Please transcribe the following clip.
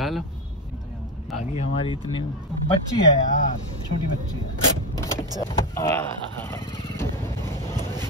Hello, आ गई हमारी इतनी बच्ची है यार, छोटी बच्ची है।